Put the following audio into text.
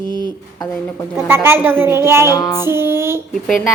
அதை இன்னும் கொஞ்சம் நல்லா இப்போ தக்காளி தொக்கு ரெடி ஆயிடுச்சு. இப்போ என்ன?